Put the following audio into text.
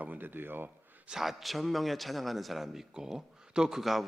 가운데도요 4,000명의 찬양하는 사람이 있고 또 그 가운데.